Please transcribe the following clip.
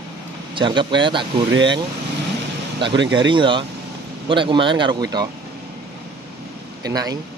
Jangkep kae tak goreng. Tak goreng garing to. Engko nek kumangan karo kuwi tok. Enak iki.